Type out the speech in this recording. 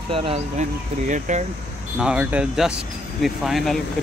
Has been created. Now it is just the final.